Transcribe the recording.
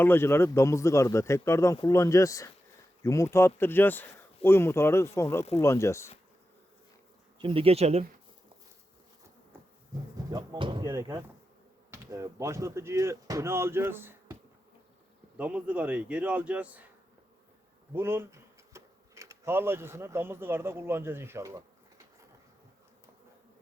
Tarlacıları damızlık arıda tekrardan kullanacağız. Yumurta attıracağız. O yumurtaları sonra kullanacağız. Şimdi geçelim. Yapmamız gereken başlatıcıyı öne alacağız. Damızlık arıyı geri alacağız. Bunun tarlacısını damızlık arıda kullanacağız inşallah.